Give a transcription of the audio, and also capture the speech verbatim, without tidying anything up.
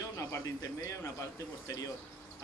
Una parte intermedia y una parte posterior.